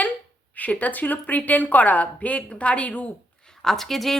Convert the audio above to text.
সেটা ছিল প্রিটেন্ড করা, ভেগধারী রূপ। আজকে যে